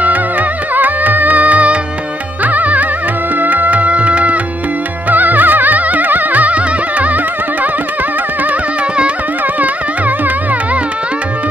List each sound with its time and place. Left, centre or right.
0.0 s music: right